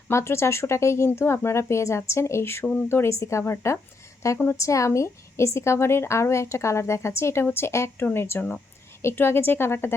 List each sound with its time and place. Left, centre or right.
0.1 s speech: left
3.2 s speech: left
4.9 s a woman's voice: left